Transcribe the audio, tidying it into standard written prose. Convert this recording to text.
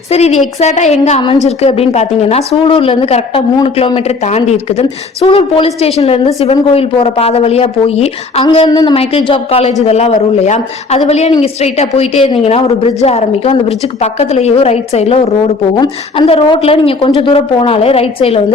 சரி, இது எக்ஸாக்டாக எங்கே அமைஞ்சிருக்கு அப்படின்னு பார்த்தீங்கன்னா, சூலூர்லேருந்து கரெக்டாக 3 கிலோமீட்டர் தாண்டி இருக்குது. சூலூர் போலீஸ் ஸ்டேஷன்லேருந்து சிவன் கோயில் போகிற பாதை வழியாக போய் அங்கேருந்து இந்த Michael job college இதெல்லாம் வரும் இல்லையா, அது வழியாக நீங்கள் ஸ்ட்ரைட்டாக போயிட்டே இருந்தீங்கன்னா ஒரு பிரிட்ஜ் ஆரம்பிக்கும். அந்த பிரிட்ஜுக்கு பக்கத்துலேயே ரைட் சைடில் ஒரு ரோடு போகும். அந்த ரோட்டில் நீங்கள் கொஞ்சம் தூரம் போனாலே ரைட் சைடில் வந்து